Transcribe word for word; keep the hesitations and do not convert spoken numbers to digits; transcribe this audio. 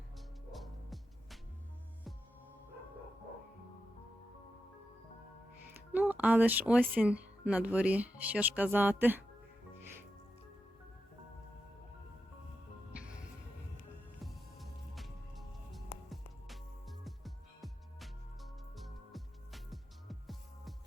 Ну, але ж осінь на дворі, що ж казати.